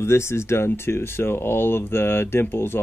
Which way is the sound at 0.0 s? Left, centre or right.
Left.